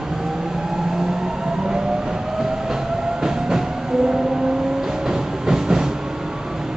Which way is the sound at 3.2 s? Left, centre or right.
Centre.